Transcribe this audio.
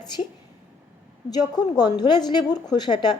যখন গন্ধরাজ লেবুর খোসাটা।